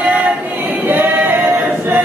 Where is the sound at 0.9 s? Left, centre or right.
Right.